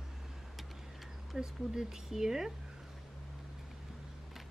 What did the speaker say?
Let's put it here.